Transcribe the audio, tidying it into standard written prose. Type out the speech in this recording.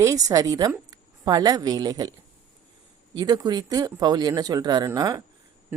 சரீரம் பல வேலைகள். இதை குறித்து பவுல் என்ன சொல்கிறாருன்னா,